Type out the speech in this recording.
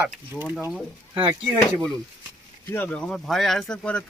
দোকানটা আমার। হ্যাঁ, কি হয়েছে বলুন? কি হবে, আমার ভাই আইএসএফ করে।